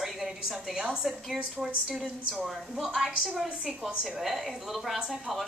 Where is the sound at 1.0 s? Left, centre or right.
Centre.